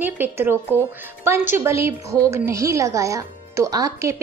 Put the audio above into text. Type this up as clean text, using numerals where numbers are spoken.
पितरों को पंचबली भोग नहीं लगाया तो आपके